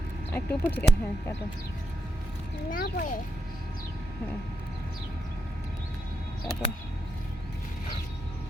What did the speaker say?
একটু উপর থেকে, হ্যাঁ কাটো। না পড়ে। হ্যাঁ কাটো।